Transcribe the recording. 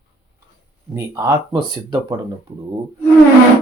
నీ ఆత్మ సిద్ధపడినప్పుడు.